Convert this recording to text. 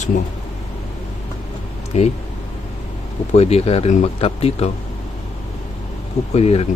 Mo. Okay? Pwede ka rin mag-tap dito. Pwede rin.